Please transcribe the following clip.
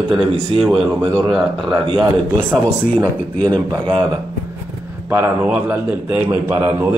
Televisivos, en los medios radiales, toda esa bocina que tienen pagada, para no hablar del tema y para no